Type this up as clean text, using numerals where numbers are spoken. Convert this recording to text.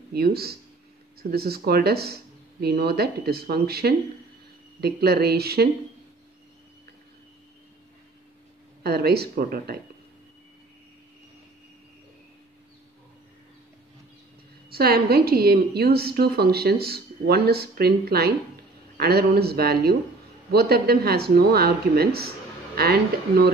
use. So this is called as, we know that it is function declaration, otherwise prototype. So I am going to use two functions. One is println, another one is value. Both of them has no arguments and no